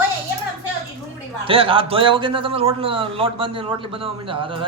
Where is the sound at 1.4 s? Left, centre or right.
Centre.